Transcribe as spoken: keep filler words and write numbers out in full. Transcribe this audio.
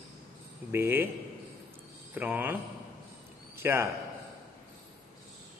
બે, ત્રણ, ચાર.